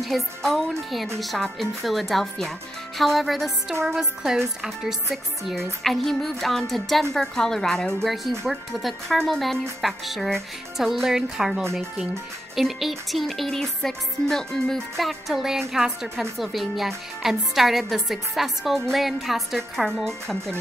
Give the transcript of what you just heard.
His own candy shop in Philadelphia. However, the store was closed after 6 years and he moved on to Denver, Colorado, where he worked with a caramel manufacturer to learn caramel making. In 1886, Milton moved back to Lancaster, Pennsylvania, and started the successful Lancaster Caramel Company.